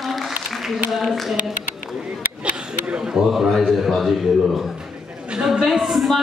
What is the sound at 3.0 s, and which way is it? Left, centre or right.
Speech, centre.